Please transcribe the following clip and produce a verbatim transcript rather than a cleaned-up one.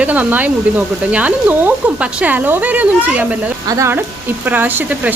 ഇതൊക്കെ നന്നായി മുടി നോക്കട്ടോ. ഞാനും നോക്കും, പക്ഷെ അലോവേര ഒന്നും ചെയ്യാൻ പറ്റില്ല. അതാണ് ഇപ്രാവശ്യത്തെ പ്രശ്നം.